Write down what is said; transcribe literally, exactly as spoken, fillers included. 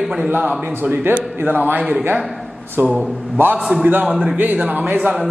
பண்ணிடலாம் அப்படின்னு சொல்லிட்டு இதை நான் வாங்கியிருக்கேன். ஸோ பாக்ஸ் இப்படி தான் வந்திருக்கு. இதை நான் அமேசான்லேருந்து.